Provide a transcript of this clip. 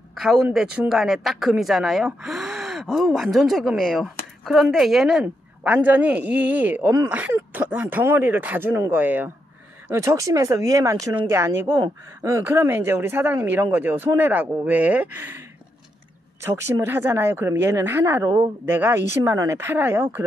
가운데 중간에 딱 금이잖아요. 어우, 완전 재금이에요. 그런데 얘는 완전히 이 한 덩어리를 다 주는 거예요. 적심해서 위에만 주는 게 아니고, 그러면 이제 우리 사장님이 이런 거죠. 손해라고. 왜? 적심을 하잖아요. 그럼 얘는 하나로 내가 20만 원에 팔아요.